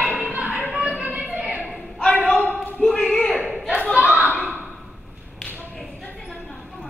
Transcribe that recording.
I don't know what's going into him. I know! Moving here! Just stop! Okay, that's enough now. Come on.